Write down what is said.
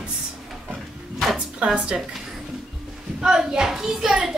That's plastic. Oh yeah, he's gonna